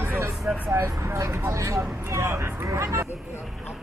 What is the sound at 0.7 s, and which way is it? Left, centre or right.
Speech, right.